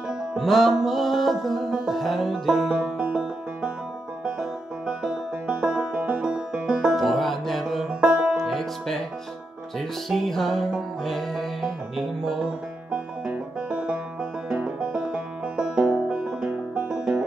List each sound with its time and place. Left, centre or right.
0.4 s music: centre
5.5 s music: right
7.0 s music: centre
7.9 s music: centre
8.5 s music: centre
13.7 s music: centre